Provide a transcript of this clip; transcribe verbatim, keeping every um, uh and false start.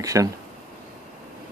Action.